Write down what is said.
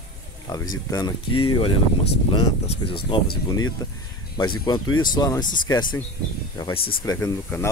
Tá visitando aqui, olhando algumas plantas, coisas novas e bonitas. Mas enquanto isso, ó, não se esquecem, já vai se inscrevendo no canal.